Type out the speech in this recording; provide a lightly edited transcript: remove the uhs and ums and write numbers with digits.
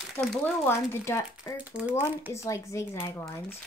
The blue one, the dark blue one, is like zigzag lines.